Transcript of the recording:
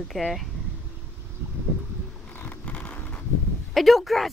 Okay. I don't cross!